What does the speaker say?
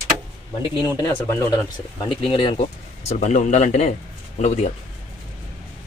బండి క్లీన్ ఉంటేనే అసలు బండిలో ఉండాలనిపిస్తుంది. బండి క్లీన్గా లేదనుకో అసలు బండిలో ఉండాలంటేనే ఉండబుద్ధి కాదు.